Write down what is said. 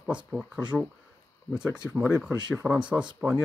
Passeport. خرجوا مثلا كنتي في المغرب، خرجتي فرنسا، اسبانيا.